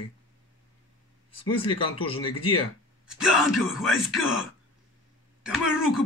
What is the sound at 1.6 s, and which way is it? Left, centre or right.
Speech, centre.